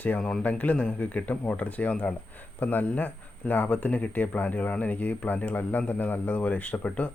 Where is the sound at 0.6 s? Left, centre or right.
Left.